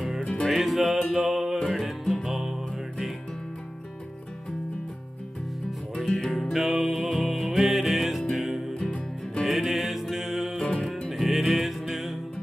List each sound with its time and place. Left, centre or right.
0.2 s music: left
0.5 s music: centre
6.5 s music: centre
8.7 s music: left
9.4 s music: centre
10.6 s music: centre
11.1 s music: centre